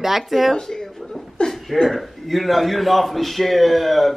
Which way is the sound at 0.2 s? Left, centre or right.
Centre.